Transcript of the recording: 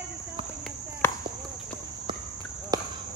Helping yourself a little bit.